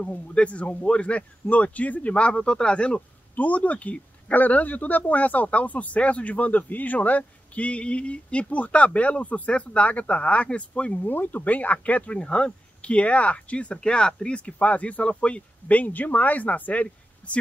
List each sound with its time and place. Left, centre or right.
0.0 s speech: left
3.3 s speech: left
11.1 s speech: left